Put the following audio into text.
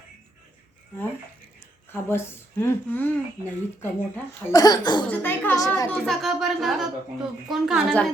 हा खा बस. नाही इतका मोठा खाल्ला. पूजाताई खावा तो सकाळपर्यंत आता तो कोण खाणार नाही.